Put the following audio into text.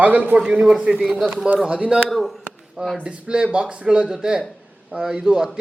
ಬಾಗಲಕೋಟೆ ಯೂನಿವರ್ಸಿಟಿಯಿಂದ ಸುಮಾರು 16 ಡಿಸ್ಪ್ಲೇ ಬಾಕ್ಸ್ಗಳ ಜೊತೆ ಇದು.